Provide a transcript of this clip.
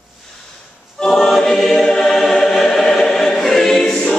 Hodie Christus.